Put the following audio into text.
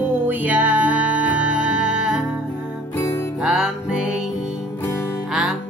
Amém.